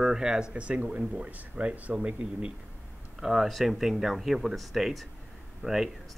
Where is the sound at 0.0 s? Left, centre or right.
Centre.